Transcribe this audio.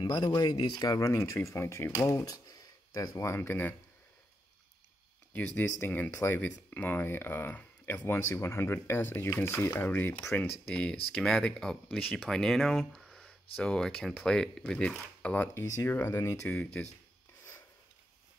And by the way, this guy running 3.3 volts. That's why I'm gonna use this thing and play with my F1C100S. As you can see, I already print the schematic of LicheePi Nano, so I can play with it a lot easier. I don't need to just